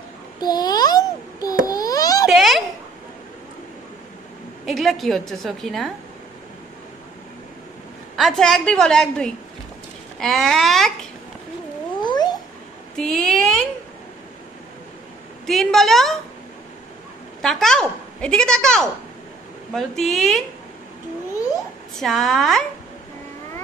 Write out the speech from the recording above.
10 10। এগুলা কি হচ্ছে সখিনা? আচ্ছা 1 2 বলো, 1 2, 1 2 3 3 বলো, তাকাও এদিকে তাকাও, বলো 3 4।